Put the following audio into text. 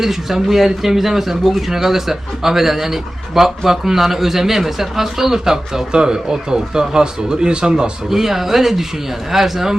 Düşün, sen bu yeri temizlemesen, bok içine kalırsa, affedersin yani bakımlarına özen vermesen hasta olur tabii tavuk. Tabii o tavuk da hasta olur, insan da hasta olur. İyi ya, öyle düşün yani. Her zaman.